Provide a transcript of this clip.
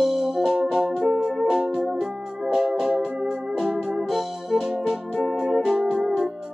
(no speech)